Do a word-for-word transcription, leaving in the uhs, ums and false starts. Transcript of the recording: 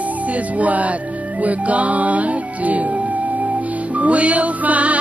This is what we're gonna do. We'll find.